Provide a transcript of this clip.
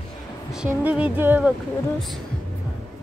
Şimdi videoya bakıyoruz.